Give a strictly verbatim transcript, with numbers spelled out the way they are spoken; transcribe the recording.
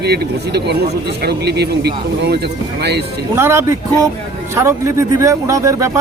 ঘোষিত কর্মসূচি, স্মারকলিপি এবং বিক্ষোভ সমাবেশ থানায় এসেছে। ওনারা বিক্ষোভ স্মারকলিপি দিবে, ওনাদের ব্যাপার।